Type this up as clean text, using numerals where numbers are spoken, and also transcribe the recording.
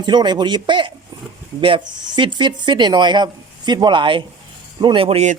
ที่ลงในพอดีเป๊ะ แบบฟิตฟิตฟิตหน่อยๆครับ ฟิตบ่หลาย ลงในพอดี